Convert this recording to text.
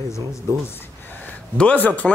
10, 11, 12. 12, eu tô falando.